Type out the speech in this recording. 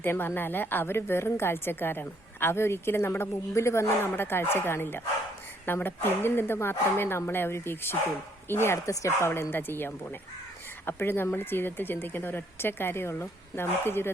സത്യം പറഞ്ഞാൽ അവർ വെറും കാഴ്ചക്കാരാണ്. അവരൊരിക്കലും നമ്മുടെ മുമ്പിൽ വന്ന് നമ്മുടെ കാഴ്ച കാണില്ല. നമ്മുടെ പിന്നിൽ നിന്ന് മാത്രമേ നമ്മളെ അവർ വീക്ഷിക്കുള്ളൂ. ഇനി അടുത്ത സ്റ്റെപ്പ് അവൾ എന്താ ചെയ്യാൻ പോണേ? അപ്പോഴും നമ്മൾ ജീവിതത്തിൽ ചിന്തിക്കേണ്ട ഒരൊറ്റ കാര്യമേ ഉള്ളൂ. നമുക്ക് ജീവിതത്തിൽ.